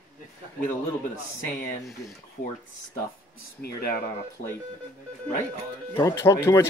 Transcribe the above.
With a little bit of sand and quartz stuff smeared out on a plate, right? Don't talk too much.